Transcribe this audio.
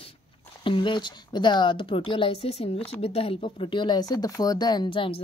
In which with the proteolysis, in which with the help of proteolysis, the further enzymes,